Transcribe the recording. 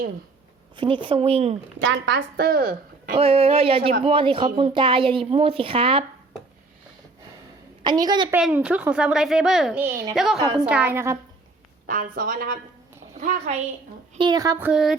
Phoenix Wing จานปาสเตอร์ เอ้ยเอ้ยเอ้ยอย่าหยิบมั่วสิครับคุณกายอย่าหยิบมั่วสิครับ อันนี้ก็จะเป็นชุดของซามูไรเซเบอร์ นี่นะครับ แล้วก็ของคุณกายนะครับ ตาลซอสนะครับ ถ้าใคร นี่นะครับคือ